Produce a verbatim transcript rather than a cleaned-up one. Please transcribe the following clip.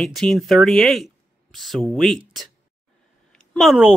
nineteen thirty-eight. Sweet. Monroe.